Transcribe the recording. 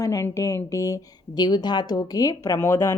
అని అంటే ఏంటి? దివ్ ధాతువుకి ప్రమోదం.